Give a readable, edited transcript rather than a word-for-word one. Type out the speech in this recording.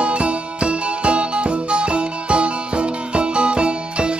(no speech)